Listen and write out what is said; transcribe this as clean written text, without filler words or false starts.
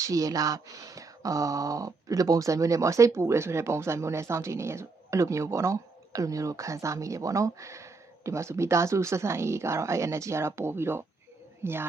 ရှိရလားအာဒီလိုပုံစံမျိုးနဲ့ပေါ့စိတ်ပူရဲဆိုတဲ့ပုံစံမျိုးနဲ့စောင့်ကြည့်နေရဆိုအဲ့လိုမျိုးပေါ့နော်အဲ့လိုမျိုးတော့ခံစားမိတယ်ပေါ့နော်ဒီမှာဆိုမိသားစုဆက်ဆံရေးကတော့အဲ့ energy ကတော့ပိုပြီးတော့များ။